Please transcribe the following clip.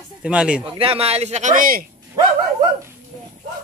Timalin. Wag na, maalis na kami.